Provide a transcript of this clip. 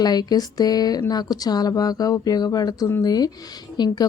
Like ఇస్తే నాకు చాలా బాగా ఉపయోగపడుతుంది. ఇంకా.